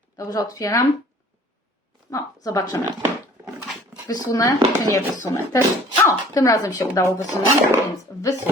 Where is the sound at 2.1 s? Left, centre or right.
Left.